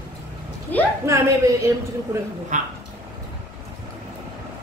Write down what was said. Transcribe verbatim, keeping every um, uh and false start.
না, আমি এরকম চিকেন করে খাবো। হ্যাঁ।